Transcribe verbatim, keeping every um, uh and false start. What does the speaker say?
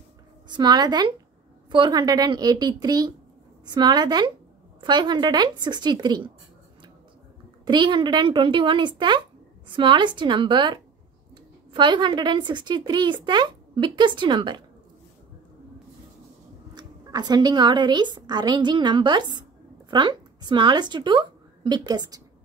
Smaller than four hundred eighty-three, smaller than five hundred sixty-three. three hundred twenty-one is the smallest number. five hundred sixty-three is the biggest number. Ascending order is arranging numbers from smallest to biggest.